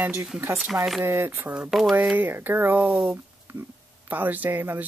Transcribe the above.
And you can customize it for a boy, a girl, Father's Day, Mother's